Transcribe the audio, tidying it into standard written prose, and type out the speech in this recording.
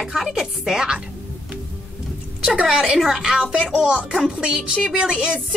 I kind of get sad. Check her out in her outfit, all complete. She really is.